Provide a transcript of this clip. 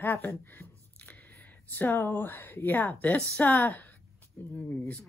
Happened. So yeah, this